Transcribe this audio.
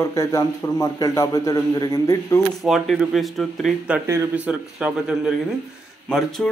వరకు అయితే Anantapuram market top అయితే జరిగింది. 240 rupees to 330 rupees వరకు టాప్ అయితే జరిగింది. మరి.